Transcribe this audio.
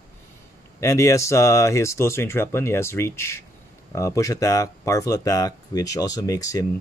And he has his close range weapon. He has reach, push attack, powerful attack, which also makes him